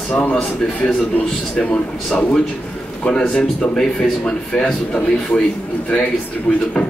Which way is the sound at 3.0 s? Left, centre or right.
Left.